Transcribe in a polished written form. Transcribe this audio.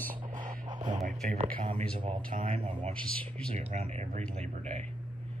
One of my favorite comedies of all time. I watch this usually around every Labor Day.